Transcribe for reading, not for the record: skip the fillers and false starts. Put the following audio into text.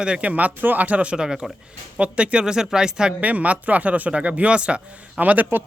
আপনাদেরকে মাত্র 1800 টাকা করে। প্রত্যেকটা ড্রেসের প্রাইস থাকবে মাত্র 1800 টাকা। ভিউয়ার্সরা, আমাদের।